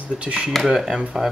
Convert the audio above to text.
The Toshiba M5.